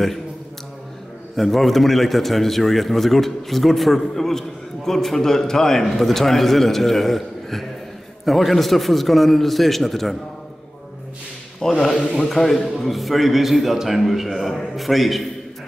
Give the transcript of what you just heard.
And what was the money like that time that you were getting? Was it good? It was good for... It was good for the time. By the time it was in it, yeah. And what kind of stuff was going on in the station at the time? Oh, it was very busy that time with freight.